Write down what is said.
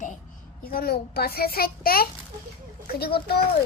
이거는 오빠 3살 때, 그리고 또.